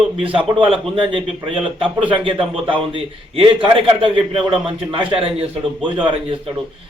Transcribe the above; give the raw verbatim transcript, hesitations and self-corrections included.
మీ support వాళ్ళకు ఉందని చెప్పి ప్రజల తప్పుడు సంకేతం పోతా ఉంది. ఏ కార్యకర్తకు చెప్పినా కూడా మంచి నాష్టా అరేంజ్ చేస్తాడు, భోజనం అరేంజ్ చేస్తాడు.